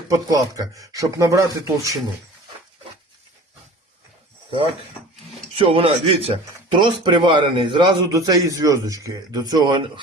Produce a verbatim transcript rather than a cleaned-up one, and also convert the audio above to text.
Подкладка, щоб набрати толщину. Так. Все, вона, дивіться, трос приварений зразу до цієї зв'язочки, до цього.